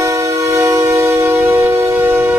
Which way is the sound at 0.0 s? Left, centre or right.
Right.